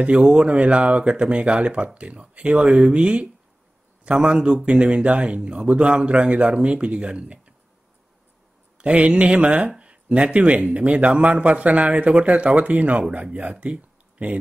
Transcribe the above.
නැති ඕන වෙලාවකට මේ කාලේපත් වෙනවා. ඒවා වෙවි තමන් දුක් විඳ විඳා ඉන්නවා. බුදුහාමුදුරන්ගේ ධර්මයේ පිළිගන්නේ. දැන් එන්නේ එහෙම නැති වෙන්න මේ ධම්මානුපස්සනාව එතකොට තව තියෙනවා ගොඩක් ජාති. මේ.